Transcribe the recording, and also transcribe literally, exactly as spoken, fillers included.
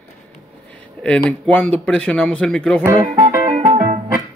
En cuando presionamos el micrófono.